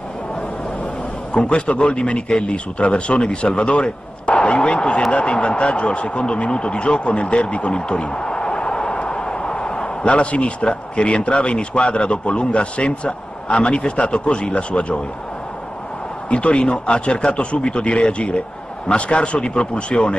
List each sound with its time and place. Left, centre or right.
1.3 s speech: left
16.3 s speech: left